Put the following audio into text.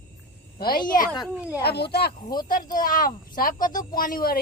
હૈયા. કશું નહીં લે. આ હું તો આ ખોતર તો આ સાફ કરતો પાણી વળે.